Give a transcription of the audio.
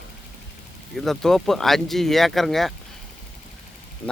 இந்த தோப்பு 5 ஏக்கருங்க.